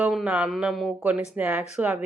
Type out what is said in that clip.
ఉన్న అన్నము, కొన్ని స్నాక్స్ అవి.